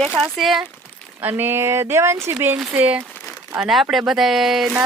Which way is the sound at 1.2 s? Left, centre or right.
Right.